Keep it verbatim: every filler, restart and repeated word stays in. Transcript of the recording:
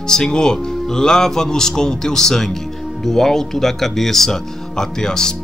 Senhor, lava-nos com o teu sangue, do alto da cabeça até as